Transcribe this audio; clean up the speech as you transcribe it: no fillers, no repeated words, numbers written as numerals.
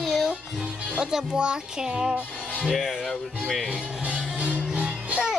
You with the black hair. Yeah, that was me.